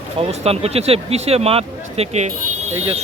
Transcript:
অবস্থান করছেন। সে 20শে মার্চ থেকে এই যে।